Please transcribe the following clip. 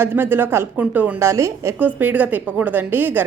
మధ్య మధ్యలో కలుపుకుంటూ ఉండాలి. ఎక్కువ స్పీడ్గా తిప్పకూడదండి.